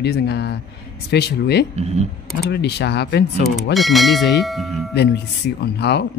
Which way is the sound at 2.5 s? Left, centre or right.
Left.